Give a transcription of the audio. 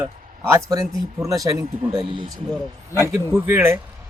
आजपर्यंत ही पूर्ण शायनिंग टिकून राहिलेली आहे याच्यामध्ये. आणखी खूप वेळ आहे.